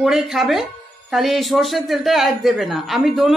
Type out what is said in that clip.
করে খাবে, খালি এই সর্ষের তেলটা আর দেবে না। আমি দোনো।